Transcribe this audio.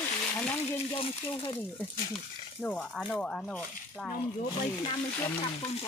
អាហ្នឹងយើងយកមកជូរហើយនេះនោះអានោះផ្លែ ខ្ញុំយក3ឆ្នាំមួយទៀតកាប់កូន។